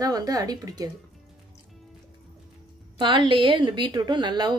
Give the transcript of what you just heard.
தான் வந்து அடி பிடிக்காது. பால்லையே இந்த பீட்ரூட்டும் நல்லாவும்.